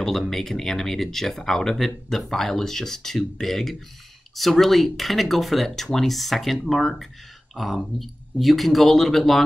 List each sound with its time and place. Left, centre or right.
0.0 s speech: centre